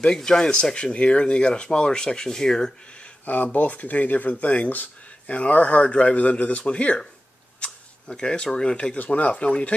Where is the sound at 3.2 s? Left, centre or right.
Left.